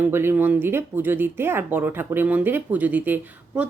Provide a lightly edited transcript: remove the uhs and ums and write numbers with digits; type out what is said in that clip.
বলির মন্দিরে পুজো দিতে আর বড় ঠাকুরের মন্দিরে পুজো দিতে।